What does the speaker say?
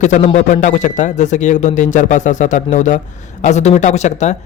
चुकीचा नंबर पण टाकू शकता, जसं की 1 2 3 4 5 6 7 8 9 10 असं तुम्ही टाकू शकता.